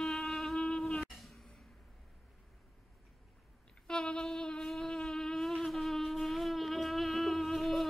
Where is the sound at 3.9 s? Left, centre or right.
Centre.